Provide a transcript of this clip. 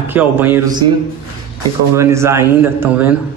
Aqui, ó, o banheirozinho. Tem que organizar ainda, tão vendo?